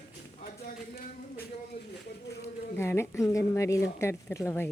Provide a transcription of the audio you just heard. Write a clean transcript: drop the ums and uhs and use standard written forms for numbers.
ഇതാണ് അംഗൻവാടിയിലോട്ട് അടുത്തുള്ള വഴി.